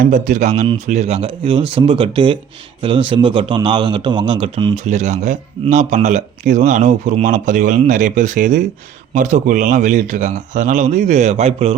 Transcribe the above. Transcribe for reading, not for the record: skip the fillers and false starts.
பயன்படுத்தியிருக்காங்கன்னு சொல்லியிருக்காங்க. இது வந்து செம்பு கட்டு, இதில் வந்து செம்பு கட்டும், நாகம் கட்டும், வங்கம் கட்டுன்னு சொல்லியிருக்காங்க. நான் பண்ணலை. இது வந்து அனுபவபூர்வமான பதிவுகள்னு நிறைய பேர் செய்து மருத்துவ கோயிலெல்லாம் வெளியிட்டிருக்காங்க. அதனால் வந்து இது வாய்ப்பு.